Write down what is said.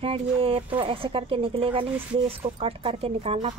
Friend ये तो ऐसे करके निकलेगा नहीं, इसलिए इसको कट करके निकालना।